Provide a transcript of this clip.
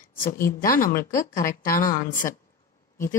So இதுதான் நம்மளுக்கு கரெக்டான ஆன்சர். இது.